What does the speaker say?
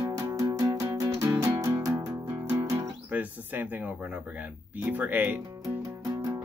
But it's the same thing over and over again. B for 8.